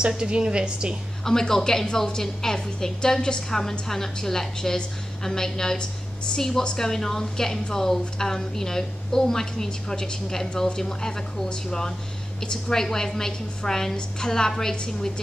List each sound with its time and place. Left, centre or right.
0.2 s a woman's voice: right
1.2 s a woman's voice: centre
6.6 s a woman's voice: left
6.9 s a woman's voice: centre